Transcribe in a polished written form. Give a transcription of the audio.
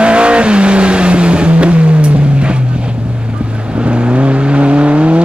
(no speech)